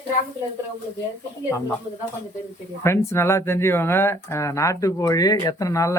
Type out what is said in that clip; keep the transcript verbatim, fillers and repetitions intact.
கிராமத்துல இருக்கிறவங்களுக்கு, சிட்டில இருக்கிறவங்களுக்கு தான் கொஞ்சம் பேருக்கு தெரியும். ஃப்ரெண்ட்ஸ் நல்லா தெரிஞ்சுக்கோங்க, அஹ் நாட்டுக்கோழி எத்தனை நாள்ல.